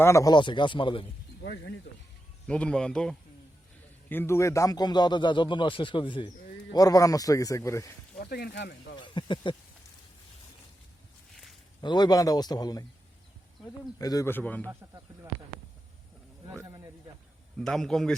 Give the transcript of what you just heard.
বাগানটা ভালো আছে, গাছ মারা যায়নি, নতুন বাগান তো। কিন্তু এই দাম কম যাওয়াতে যা যত্ন নেওয়া শেষ করে দিছে, ওর বাগান নষ্ট হয়ে গেছে একবারে। ওই বাগানটা অবস্থা ভালো নাই, এই যে ওই পাশে বাগানটা দাম কম গেছে।